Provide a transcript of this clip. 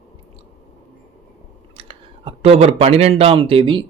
October 12ஆம் தேதி.